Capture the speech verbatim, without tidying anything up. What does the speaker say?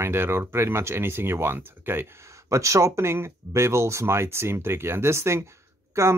Or pretty much anything you want. Okay, but sharpening bevels might seem tricky, and this thing comes